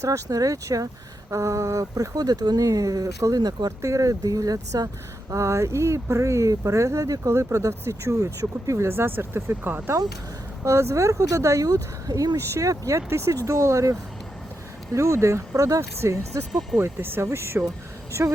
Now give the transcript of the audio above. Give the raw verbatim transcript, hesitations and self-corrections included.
Страшні речі. А, Приходять вони коли на квартири, дивляться. А, І при перегляді, коли продавці чують, що купівля за сертифікатом, а, зверху додають їм ще п'ять тисяч доларів. Люди, продавці, заспокойтеся, ви що? Що ви